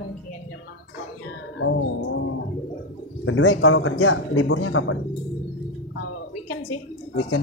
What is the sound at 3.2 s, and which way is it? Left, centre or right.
A man's voice, left.